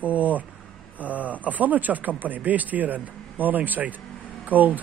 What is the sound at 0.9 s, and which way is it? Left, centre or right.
A man's voice, right.